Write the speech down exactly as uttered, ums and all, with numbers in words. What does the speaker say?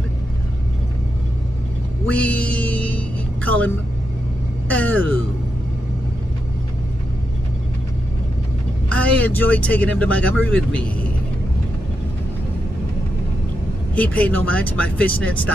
We call him O. I enjoyed taking him to Montgomery with me. He paid no mind to my fishnet stockings.